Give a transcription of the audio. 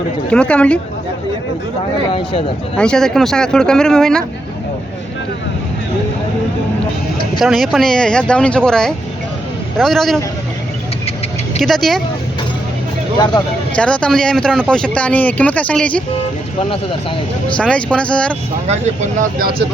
किंमत काय म्हणली? 80,000. 80,000 किंमत सांगा, थोडं कमी रमी होईल ना? मित्रांनो, हे पण ह्याच दावणीचं गोरा आहे. राहू दे, राहू दे, राहू दे. किती दाती आहे? चार दात. चार दातामध्ये आहे मित्रांनो, पाहू शकता. आणि किंमत काय सांगली याची? 50,000 सांगायचे. सांगायची 50,000. सांगायचे 50, द्याचे.